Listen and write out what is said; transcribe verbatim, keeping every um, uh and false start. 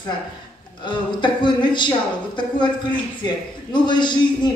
Вот такое начало, вот такое открытие новой жизни.